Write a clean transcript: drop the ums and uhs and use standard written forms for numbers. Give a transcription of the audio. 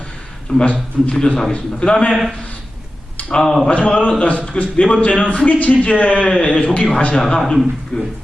좀 말씀 좀 줄여서 하겠습니다. 그 다음에 마지막으로 네 번째는 후계체제의 조기 과시화가 좀.